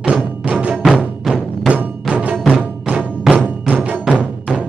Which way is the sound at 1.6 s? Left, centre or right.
Right.